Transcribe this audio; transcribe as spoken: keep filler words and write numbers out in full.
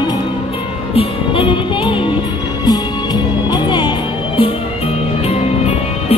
多謝你哋，多謝。